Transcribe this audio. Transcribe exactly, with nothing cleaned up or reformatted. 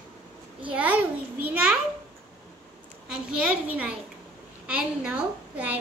Here Vinayak and here Vinayak. And now I.